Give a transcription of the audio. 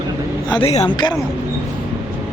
അതെ, നമുക്കിറങ്ങാം.